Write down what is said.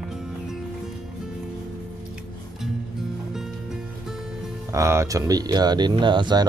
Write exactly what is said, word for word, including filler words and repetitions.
À, chuẩn bị đến giai đoạn.